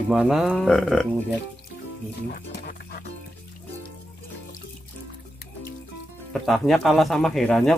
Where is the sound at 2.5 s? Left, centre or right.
Left.